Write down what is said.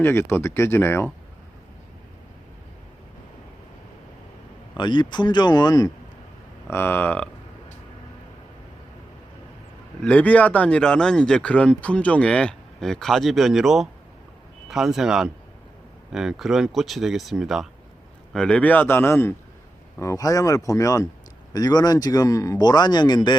생명력이 또 느껴지네요. 이 품종은 레비아단이라는 이제 그런 품종의 가지변이로 탄생한 그런 꽃이 되겠습니다. 레비아단은 화형을 보면 이거는 지금 모란형인데.